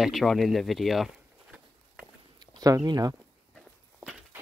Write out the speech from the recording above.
Later on in the video. So, you know.